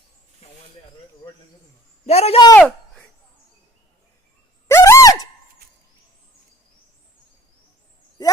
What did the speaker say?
Devaraja! Devaraj!